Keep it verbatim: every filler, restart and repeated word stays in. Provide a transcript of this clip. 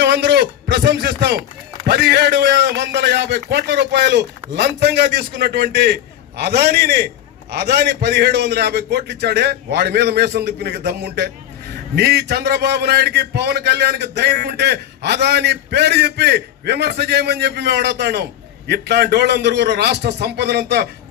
అందరూ ప్రశంసిస్తాం. పదిహేడు వందల యాభై కోట్ల రూపాయలు లంచంగా తీసుకున్నటువంటి అదానీని, అదాని పదిహేడు వందల యాభై కోట్లు ఇచ్చాడే, వాడి మీద మీసం తిప్పి నీకు దమ్ముంటే, నీ చంద్రబాబు నాయుడికి పవన్ కళ్యాణ్కి ధైర్యం ఉంటే అదాని పేరు చెప్పి విమర్శ చేయమని చెప్పి మేము అడుగుతున్నాం. ఇట్లాంటి వాళ్ళందరూ కూడా రాష్ట్ర సంపదనంతా.